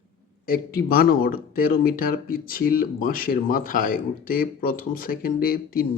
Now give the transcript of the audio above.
একটি বানর 13 মিটার পিচ্ছিল বাঁশের মাথায় উঠতে প্রথম সেকেন্ডে 3।